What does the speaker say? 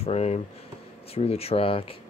Frame through the track.